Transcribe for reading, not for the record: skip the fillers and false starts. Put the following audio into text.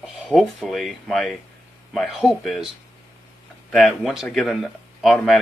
Hopefully, my hope is that once I get an automatic